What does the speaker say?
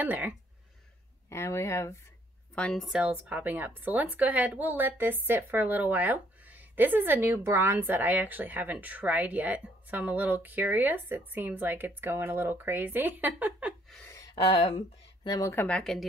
In there. And we have fun cells popping up. So let's go ahead. We'll let this sit for a little while. This is a new bronze that I actually haven't tried yet, so I'm a little curious. It seems like it's going a little crazy. And then we'll come back and do